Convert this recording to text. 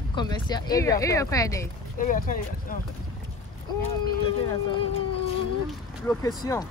Commercial area area quite there. Area. Location.